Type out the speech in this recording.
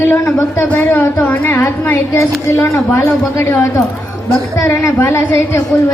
કિલોનો બખ્તર પહેર્યો હતો અને હાથમાં 81 કિલોનો ભાલો પકડ્યો હતો. બખ્તર અને ભાલા સહિત કુલ.